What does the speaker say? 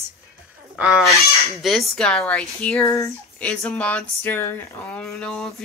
This guy right here is a monster. I don't know if